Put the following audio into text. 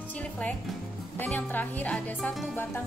Chili flake, dan yang terakhir ada satu batang.